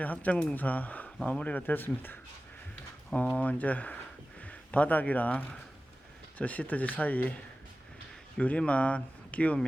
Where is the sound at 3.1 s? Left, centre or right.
Left.